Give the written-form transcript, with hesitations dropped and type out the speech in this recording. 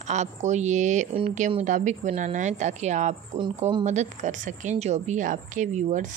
आपको ये उनके मुताबिक बनाना है ताकि आप उनको मदद कर सकें जो भी आपके व्यूअर्स।